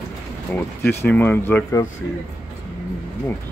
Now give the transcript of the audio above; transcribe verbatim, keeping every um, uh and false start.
Вот, те снимают заказ и, ну,